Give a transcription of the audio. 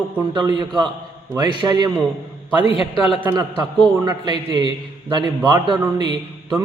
కుంటల యొక్క వైశాల్యము 10 హెక్టార్ల కన్నా తక్కువ ఉన్నట్లయితే దాని బార్డర్ నుండి 9.